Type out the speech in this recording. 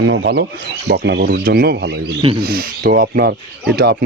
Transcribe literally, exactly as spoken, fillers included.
ভালো, বকনা গরুর জন্য ভালো এগুলো। তো আপনার এটা আপনার।